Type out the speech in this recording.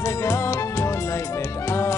စကားပြောလိုက်မယ်တအား။